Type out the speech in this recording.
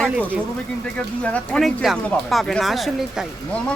শোরুমে কিনতে গেলে 2000 টাকা নিচে অনেক দাম এগুলো পাবেন, পাবে না, আসলে তাই। নরমাল।